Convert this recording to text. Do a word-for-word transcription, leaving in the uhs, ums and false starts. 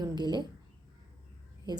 घेऊन गेले. हे.